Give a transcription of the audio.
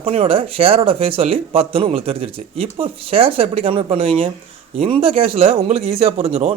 கம்பெனியோட ஷேரோட face value 10ன்னு உங்களுக்கு தெரிஞ்சிருச்சு. இப்போ ஷேர்ஸ் எப்படி கன்வெர்ட் பண்ணுவீங்க? இந்த கேஸில் உங்களுக்கு ஈஸியாக புரிஞ்சிடும்.